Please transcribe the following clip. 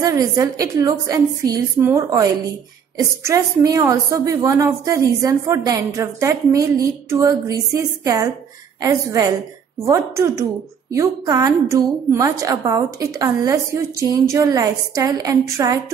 A result, it looks and feels more oily. Stress may also be one of the reasons for dandruff that may lead to a greasy scalp as well. What to do? You can't do much about it unless you change your lifestyle and try to